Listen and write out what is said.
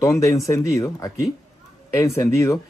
Botón de encendido, aquí, encendido.